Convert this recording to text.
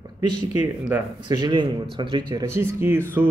Подписчики, да, к сожалению, вот смотрите, российский суд.